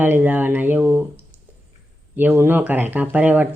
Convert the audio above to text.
જવાના, એવું ન કરાય. કાં પરેવટ.